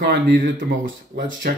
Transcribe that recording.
Needed it the most. Let's check.